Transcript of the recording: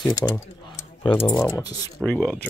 See if my brother-in-law wants a Sprewell jersey.